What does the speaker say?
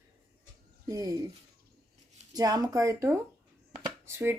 ఈ జామకాయతో స్వీట్.